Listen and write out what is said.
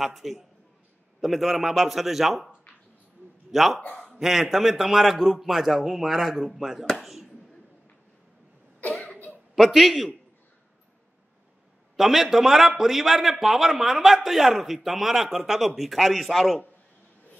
સાથે. તમે તમારા મા બાપ સાથે જાઓ જાઓ, હે, તમે તમારા ગ્રુપમાં જાઓ, હું મારા ગ્રુપમાં જાઉં, પતી ગયું. તમે તમારા પરિવારને પાવર માનવા જ તૈયાર નથી. તમારા કરતા તો ભિખારી સારો.